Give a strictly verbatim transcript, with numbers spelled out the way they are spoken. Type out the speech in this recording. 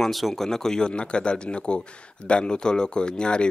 Ousmane Sonko nag yoon nag daal dina ko daan lu tolloo ko ñaari.